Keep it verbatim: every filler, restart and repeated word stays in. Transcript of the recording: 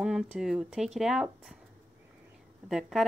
Want to take it out, the cut.